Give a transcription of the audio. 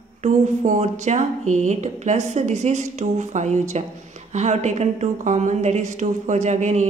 2 4 ja 8 plus this is 2 5 ja. I have taken 2 common, that is 2 4 ja again.